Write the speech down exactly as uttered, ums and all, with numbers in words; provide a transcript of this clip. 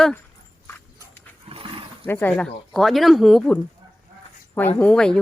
อ ไปใส่ละเกาะอยู่น้ำหูผุ่น ห้อยหูไว้อยู่